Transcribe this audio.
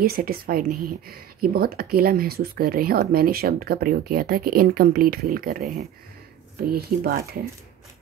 ये सेटिस्फाइड नहीं है, ये बहुत अकेला महसूस कर रहे हैं और मैंने शब्द का प्रयोग किया था कि इनकम्प्लीट फील कर रहे हैं, तो यही बात है।